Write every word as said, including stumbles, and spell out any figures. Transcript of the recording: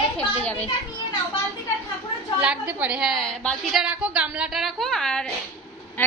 খেপে যাবে, লাগতে পারে। হ্যাঁ, বালতিটা রাখো, গামলাটা রাখো আর।